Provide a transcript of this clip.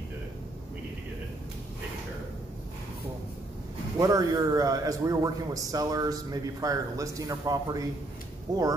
We need to get it taken care of. Cool. What are your, as we were working with sellers, maybe prior to listing a property, or